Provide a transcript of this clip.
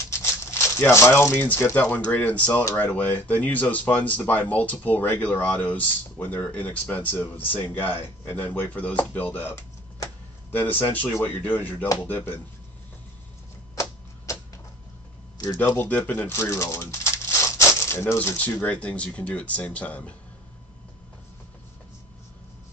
Yeah, by all means, get that one graded and sell it right away. Then use those funds to buy multiple regular autos when they're inexpensive of the same guy, and then wait for those to build up. Then essentially what you're doing is you're double dipping. You're double dipping and free rolling. And those are two great things you can do at the same time.